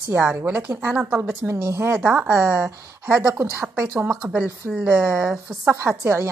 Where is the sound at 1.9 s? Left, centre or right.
Right.